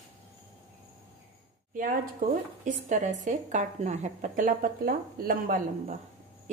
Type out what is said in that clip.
प्याज को इस तरह से काटना है, पतला पतला, लंबा लंबा।